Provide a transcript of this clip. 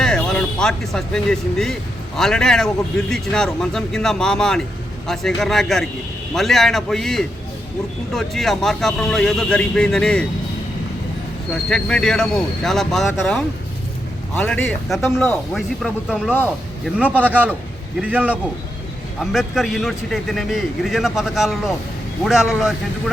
వాళ్ళను party suspend చేసింది. Already ఆయన ఒక బిరుదు ఇచ్చినారు, మంచం కింద మామ అని ఆ శంకర్ నాయక్ గారికి. మళ్ళీ ఆయన పోయి ఉరుక్కుంటూ వచ్చి ఆ మార్కాపురంలో ఏదో జరిగిపోయిందని స్టేట్మెంట్ ఇవ్వడము చాలా బాధాకరం. ఆల్రెడీ గతంలో వైసీపీ ప్రభుత్వంలో ఎన్నో పథకాలు గిరిజనులకు, అంబేద్కర్ యూనివర్సిటీ అయితేనేమి, గిరిజన పథకాలలో గూడాలలో చెంచుగూడ.